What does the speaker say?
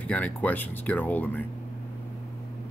If you got any questions, get a hold of me.